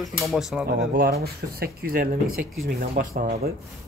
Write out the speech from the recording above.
Shundan boshlanadi. Ama bularimiz shu 850 ming, 800 mingdan boshlanadi.